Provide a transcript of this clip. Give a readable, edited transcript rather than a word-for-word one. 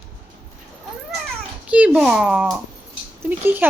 কি বা তুমি কি?